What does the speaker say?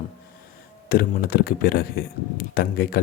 திருமணத்திற்கு பிறகு தங்கை.